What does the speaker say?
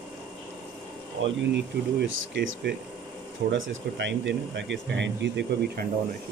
All you need to do is के इस पर थोड़ा सा इसको टाइम देना ताकि इसका हैंड भी देखो अभी ठंडा होना शुरू।